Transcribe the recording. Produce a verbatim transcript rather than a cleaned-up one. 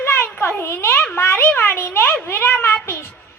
Line કહીને મારી વાણીને વિરામ આપીશ.